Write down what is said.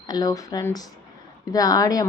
Hello friends, இது ஆடி.